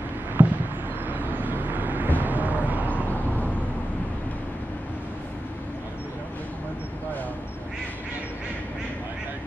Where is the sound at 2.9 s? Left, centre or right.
Left.